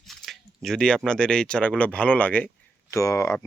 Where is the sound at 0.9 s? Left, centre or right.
Centre; by 2.5 s left.